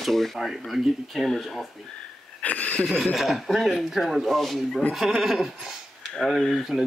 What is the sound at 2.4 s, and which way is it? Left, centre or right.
Speech, left.